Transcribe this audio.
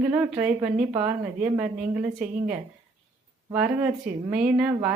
நீங்களும் ட்ரை பண்ணி பாருங்கள். இதே மாதிரி நீங்களும் செய்யுங்க. வரகரிசி மெயினாக.